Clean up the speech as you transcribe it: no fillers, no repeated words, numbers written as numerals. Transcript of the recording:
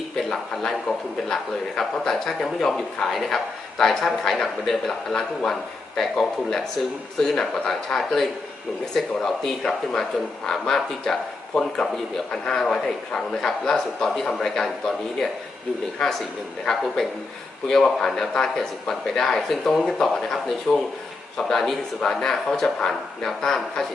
เป็นหลักพันล้านกองทุนเป็นหลักเลยนะครับ เพราะต่างชาติยังไม่ยอมหยุดขายนะครับ ต่างชาติขายหนักเหมือนเดิมเป็นหลักพันล้านทุกวัน แต่กองทุนแหละซื้อหนักกว่าต่างชาติก็เลยหนุนให้เซ็ตของเราตีกลับขึ้นมาจนสามารถที่จะพ้นกลับมาอยู่เหนือ1,500ได้อีกครั้งนะครับ ล่าสุดตอนที่ทำรายการอยู่ตอนนี้เนี่ยอยู่ 1541 นะครับก็เป็นพูดง่ายว่าผ่านแนวต้านแค่10วันไปได้ ซึ่งต้องลุ้นกันต่อนะครับในช่วงสัปดาห์นี้ถึงสัปดาห์หน้าเขาจะผ่านแนวต้านค่าเฉ